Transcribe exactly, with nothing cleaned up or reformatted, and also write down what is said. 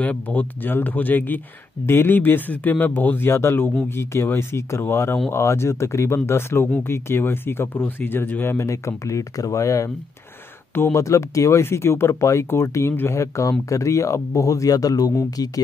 है बहुत जल्द हो जाएगी। डेली बेसिस पे मैं बहुत ज़्यादा लोगों की के वाई सी करवा रहा हूँ। आज तकरीबन दस लोगों की के वाई सी का प्रोसीजर जो है मैंने कंप्लीट करवाया है। तो मतलब के वाई सी के ऊपर पाई कोर टीम जो है काम कर रही है। अब बहुत ज़्यादा लोगों की।